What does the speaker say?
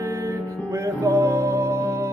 With all.